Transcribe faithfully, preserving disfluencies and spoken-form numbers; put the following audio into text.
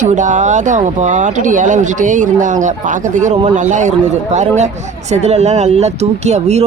விடாத அவங்க பாட்டுட்டு ஏலம் விட்டுட்டே இருந்தாங்க. பார்க்கறதுக்கே ரொம்ப நல்லா இருந்தது. பாருங்கள், செதிலெல்லாம் நல்லா தூக்கி உயிரோ.